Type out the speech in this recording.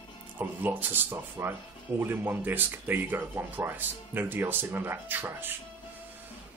A lot of stuff, right? All in one disc. There you go, one price. No DLC, none of that trash.